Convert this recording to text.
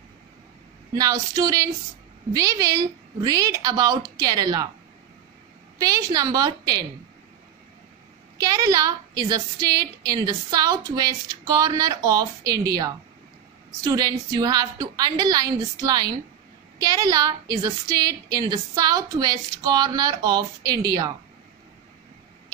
Now students, we will read about Kerala. Page number 10. Kerala is a state in the southwest corner of India. Students, you have to underline this line. Kerala is a state in the southwest corner of India.